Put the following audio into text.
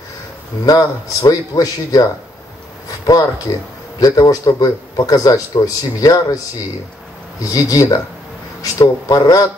На свои площадя, в парке, для того, чтобы показать, что семья России едина, что парад.